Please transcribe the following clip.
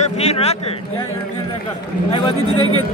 European record. Yeah, European record. I wanted to take it.